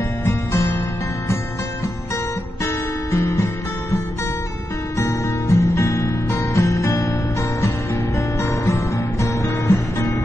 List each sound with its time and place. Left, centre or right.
0.2 s music: left
2.6 s music: left
4.9 s music: left